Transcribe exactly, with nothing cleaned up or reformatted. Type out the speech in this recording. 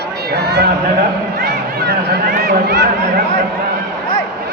รับทราบนะครับหัวหน้าคณะนักมวยทุกท่านนะครับรับทราบ